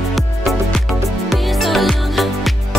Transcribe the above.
Been so long.